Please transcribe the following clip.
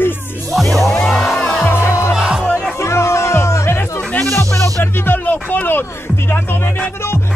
Eres un negro pero perdido en los polos, tirando de negro.